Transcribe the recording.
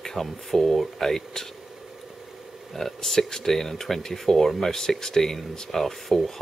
Come 4, 8, 16 and 24, and most 16s are full